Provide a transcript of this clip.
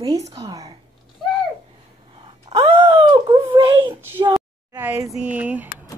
Race car. Oh, great job, Izzy.